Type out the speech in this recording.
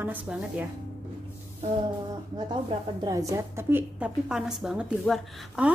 Panas banget ya. Nggak tahu berapa derajat, tapi panas banget di luar.